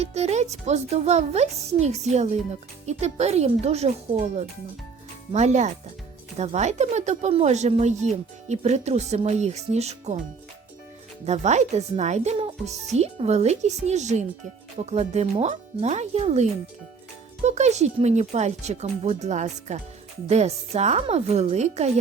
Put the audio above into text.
Вітерець поздував весь сніг з ялинок, і тепер їм дуже холодно. Малята, давайте ми допоможемо їм і притрусимо їх сніжком. Давайте знайдемо усі великі сніжинки, покладемо на ялинки. Покажіть мені пальчиком, будь ласка, де сама велика